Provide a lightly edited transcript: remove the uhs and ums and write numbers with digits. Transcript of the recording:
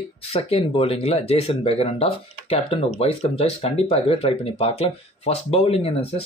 Second பவுலிங்கில் Jason Behrendorff captain vice come choice, கண்டிப்பாகவே try பண்ணி பார்க்கலாம். ஃபர்ஸ்ட் பவுலிங் என்ன?